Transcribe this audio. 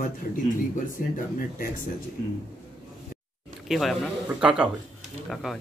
33% আপনার ট্যাক্স আছে। কে হয় আপনার? ওর কাকা হয়। কাকা হয়।